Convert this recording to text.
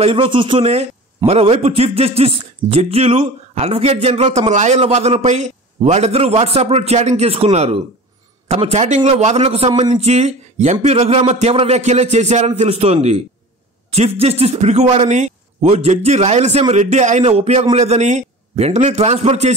లైవ్లో చూస్తూనే మరోవైపు చీఫ్ జస్టిస్, జడ్జీలు, అడ్వకేట్ జనరల్ తమ లాయర్ల వాదనపై వాళ్ళిద్దరూ వాట్సాప్లో చాటింగ్ చేసుకున్నారు. తమ చాటింగ్లో వాదనలకు సంబంధించి ఎంపీ రఘురామ తీవ్ర వ్యాఖ్యలే చేశారని తెలుస్తోంది. చీఫ్ జస్టిస్ పిరికివాడని, ఓ జడ్జి రాయలసీమ రెడ్డి అయినా ఉపయోగం లేదని వెంటనే ట్రాన్స్ఫర్ చేసి.